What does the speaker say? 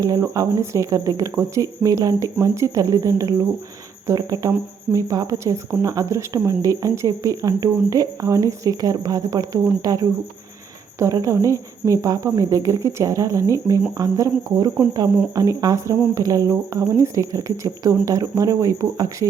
పిల్లలు అవని శ్రీకర్ దగ్గరకు వచ్చి మీలాంటి మంచి తల్లిదండ్రులు దొరకటం మీ పాప చేసుకున్న అదృష్టం అండి అని చెప్పి అంటూ ఉంటే అవని శ్రీకర్ బాధపడుతూ ఉంటారు. త్వరలోనే మీ పాప మీ దగ్గరికి చేరాలని మేము అందరం కోరుకుంటాము అని ఆశ్రమం పిల్లలు అవని శ్రీకర్కి చెప్తూ ఉంటారు. మరోవైపు అక్షయ్.